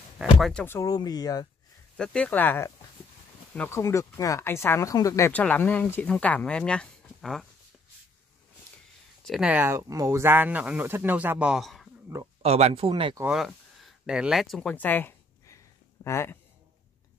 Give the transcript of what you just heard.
Đấy, quay trong showroom thì rất tiếc là nó không được, ánh sáng nó không được đẹp cho lắm nên anh chị thông cảm với em nhá. Đó. Chiếc này là màu da nội thất nâu da bò. Ở bản full này có đèn led xung quanh xe. Đấy.